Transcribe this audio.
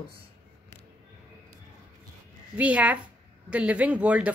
We have the living world, the